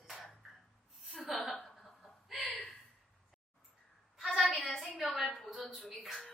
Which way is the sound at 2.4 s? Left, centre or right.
Left.